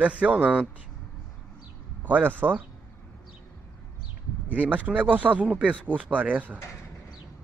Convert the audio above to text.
Impressionante. Olha só. E vem mais que um negócio azul no pescoço, parece.